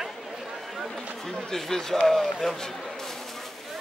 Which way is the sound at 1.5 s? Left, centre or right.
Centre.